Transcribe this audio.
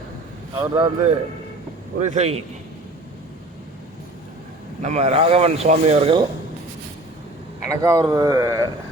அவர் தான் வந்து புரிசை நம்ம ராகவன் சுவாமி அவர்கள் அனக்காவூர்.